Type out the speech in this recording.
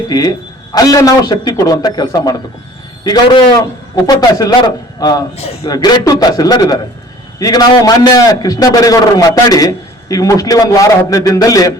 ಐತಿ, ಅಲ್ಲೇ ನಾವು ಶಕ್ತಿ ಕೊಡುವಂತ ಕೆಲಸ ಮಾಡಬೇಕು. ಈಗ ಅವರು ಉಪ ತಹಸೀಲ್ದಾರ್, ಗ್ರೇಡ್ 2 ತಹಸೀಲ್ದಾರ್ ಇದ್ದಾರೆ. ಈಗ ನಾವು ಮಾನ್ಯ ಕೃಷ್ಣ ಬೈರೇಗೌಡರು ಮಾತಾಡಿ ಈಗ ಮೋಸ್ಟ್ಲಿ ಒಂದು ವಾರ 15 ದಿನದಲ್ಲಿ.